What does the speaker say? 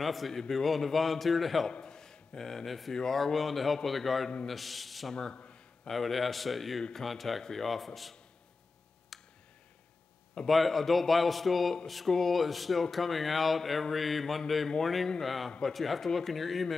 Enough that you'd be willing to volunteer to help. And if you are willing to help with a garden this summer, I would ask that you contact the office. Adult Bible School is still coming out every Monday morning, but you have to look in your email.